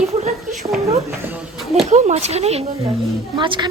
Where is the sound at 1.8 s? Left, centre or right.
Right.